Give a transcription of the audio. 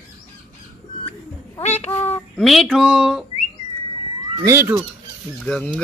મીઠું મીઠું. ગંગા.